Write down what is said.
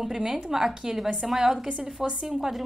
Comprimento aqui ele vai ser maior do que se ele fosse um quadril.